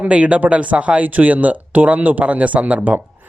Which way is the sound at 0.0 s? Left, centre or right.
Right.